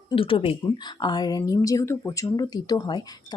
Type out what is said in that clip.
দুটো বেগুন। আর নিম যেহেতু প্রচণ্ড তিতো হয়,